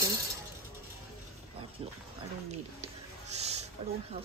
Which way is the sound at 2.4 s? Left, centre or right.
Centre.